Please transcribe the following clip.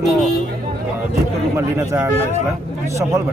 म जितको रूपमा लिन चाहन्न, यसलाई सफल।